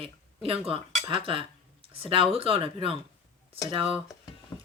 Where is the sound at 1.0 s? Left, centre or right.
Right.